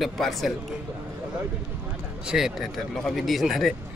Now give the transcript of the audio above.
De Parcelles. Chet loxo bi diis na de.